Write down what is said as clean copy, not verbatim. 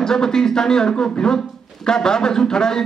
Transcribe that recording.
जब ती स्थानीयहरूको विरोधका बावजुद ठडाइएको।